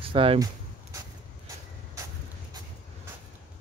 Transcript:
Time.